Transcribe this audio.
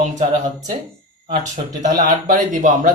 এবং 4 হচ্ছে 68। তাহলে 8 বারই দিব আমরা।